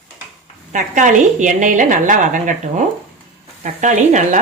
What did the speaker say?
தக்காளி எண்ணெயில் நல்லா வதங்கட்டும். தக்காளி நல்லா